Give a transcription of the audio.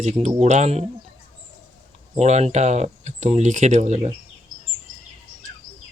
কিন্তু উড়ানটা একদম লিখে দেওয়া যাবে।